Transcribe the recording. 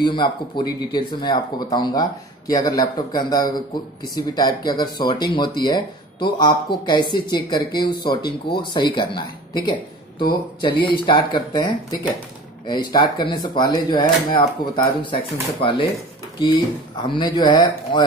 Video में आपको पूरी डिटेल से मैं आपको बताऊंगा कि अगर लैपटॉप के अंदर किसी भी टाइप की अगर शॉर्टिंग होती है तो आपको कैसे चेक करके उस शॉर्टिंग को सही करना है। ठीक है, तो चलिए स्टार्ट करते हैं। ठीक है, स्टार्ट करने से पहले जो है मैं आपको बता दूं सेक्शन से पहले कि हमने जो है